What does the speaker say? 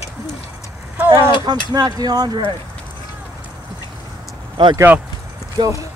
Hello, come smack DeAndre. All right, go. Go.